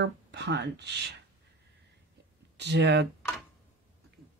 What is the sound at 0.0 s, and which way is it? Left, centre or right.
Speech, right.